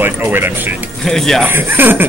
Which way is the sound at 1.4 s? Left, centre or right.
Right.